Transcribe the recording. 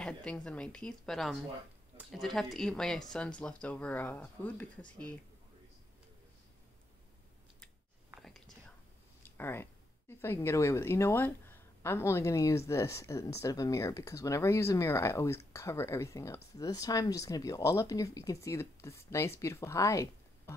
I had things in my teeth, but I did have to eat my son's leftover food because he... I could do. All right. See if I can get away with it. You know what? I'm only going to use this instead of a mirror because whenever I use a mirror, I always cover everything up. So this time I'm just going to be all up in your... You can see this nice, beautiful... Hi.